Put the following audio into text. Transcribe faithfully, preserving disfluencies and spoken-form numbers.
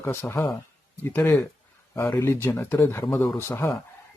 ಸಹ ಇತರೆ ರಿಲಿಜನ್, ಇತರೆ ಧರ್ಮದವರು ಸಹ.